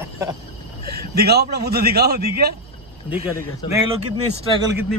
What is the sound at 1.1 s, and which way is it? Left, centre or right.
A man's voice, right.